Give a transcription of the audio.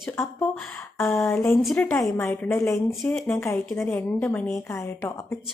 അപ്പോൾ ലഞ്ചിന് ടൈം ആയിട്ടുണ്ട്. ലഞ്ച് ഞാൻ കഴിക്കുന്നത് 2 മണിയൊക്കെ ആയിട്ടോ. അപ്പോൾ.